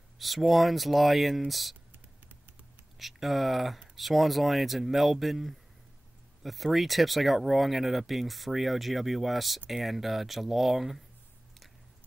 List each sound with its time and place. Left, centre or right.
0.2 s speech: centre
3.0 s speech: centre